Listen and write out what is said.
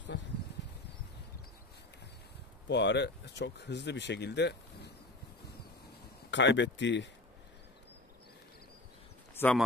Bu arı çok hızlı bir şekilde kaybettiği zaman.